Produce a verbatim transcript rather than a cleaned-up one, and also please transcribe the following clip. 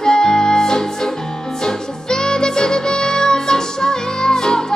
Je fais des B D B en marchant et alors.